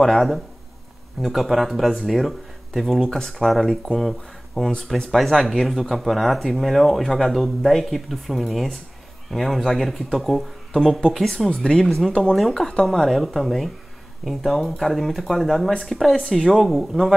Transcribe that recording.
Temporada no Campeonato Brasileiro. Teve o Lucas Claro ali com um dos principais zagueiros do campeonato e melhor jogador da equipe do Fluminense, né? Um zagueiro que tomou pouquíssimos dribles, não tomou nenhum cartão amarelo também. Então, um cara de muita qualidade, mas que para esse jogo não vai.